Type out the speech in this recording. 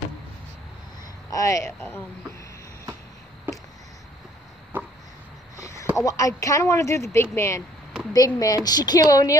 I kind of want to do the big man, Shaquille O'Neal.